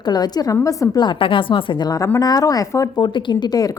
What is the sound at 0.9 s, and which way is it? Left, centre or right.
Speech, left.